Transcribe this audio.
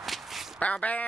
Bow, bow.